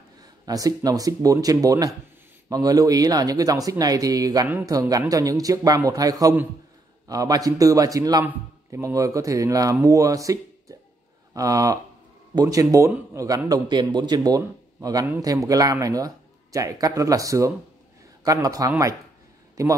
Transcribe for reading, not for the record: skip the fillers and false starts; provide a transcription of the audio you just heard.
Xích là một xích 4/4 này. Mọi người lưu ý là những cái dòng xích này thì thường gắn cho những chiếc 3120, 394, 395 thì mọi người có thể là mua xích 4/4 gắn đồng tiền 4/4 và gắn thêm một cái lam này nữa, chạy cắt rất là sướng, cắt nó thoáng mạch. Thì mọi